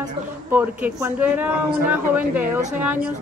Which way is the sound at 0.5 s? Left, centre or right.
Centre.